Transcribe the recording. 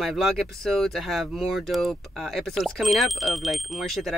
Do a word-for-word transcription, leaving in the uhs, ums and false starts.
My vlog episodes. I have more dope uh, episodes coming up of like more shit that